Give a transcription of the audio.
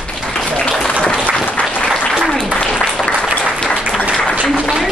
All right. Inspired.